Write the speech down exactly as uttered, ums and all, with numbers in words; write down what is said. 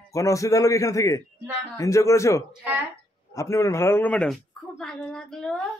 কোনো অসুবিধা হলো কি এখানে থেকে? না। এনজয় করেছো? হ্যাঁ। আপনি বলেন, ভালো লাগলো ম্যাডাম? খুব ভালো লাগলো।